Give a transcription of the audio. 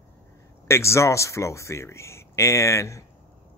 Exhaust flow theory. And